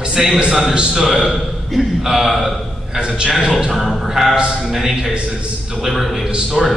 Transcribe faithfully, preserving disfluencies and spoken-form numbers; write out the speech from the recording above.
I say misunderstood uh, as a gentle term, perhaps in many cases deliberately distorted.